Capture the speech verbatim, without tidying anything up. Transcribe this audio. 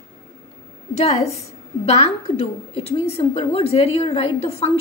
Does bank do? It means simple words. Here you will write the function.